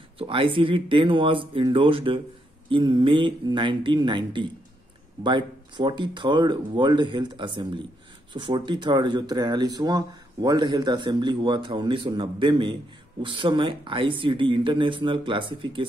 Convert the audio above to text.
तो ICD-10 was endorsed in May 1990 by 43rd World Health Assembly. So 43rd जो 43वां world health assembly हुआ था 1990 में, उस समय ICD international classification